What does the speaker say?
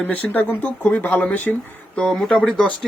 মেশিনটা কিন্তু খুবই ভালো মেশিন। তো মোটামুটি 10টি।